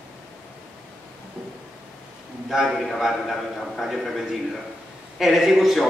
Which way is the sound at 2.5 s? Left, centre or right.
Centre.